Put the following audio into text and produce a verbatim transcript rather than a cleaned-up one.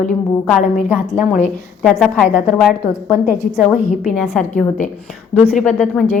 लिंबू, काळं मीठ घातल्यामुळे त्याचा फायदा तर वाढतोच, पण त्याची चवही पिण्यासारखी होते. दुसरी पद्धत म्हणजे.